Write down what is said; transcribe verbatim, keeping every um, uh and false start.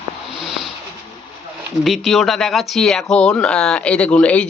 দ্বিতীয়টা দেখাচ্ছি এখন। এই দেখুন, এই।